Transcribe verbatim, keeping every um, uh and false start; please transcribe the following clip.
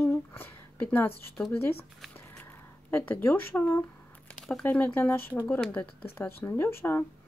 пятнадцать штук здесь. Это дешево. По крайней мере, для нашего города это достаточно дешево.